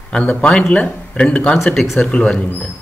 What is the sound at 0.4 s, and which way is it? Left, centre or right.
Speech, centre.